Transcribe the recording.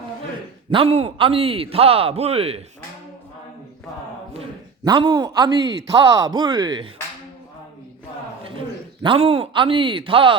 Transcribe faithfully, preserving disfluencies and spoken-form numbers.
나무 아미타불. 나무 아미타불. 나무 아미타.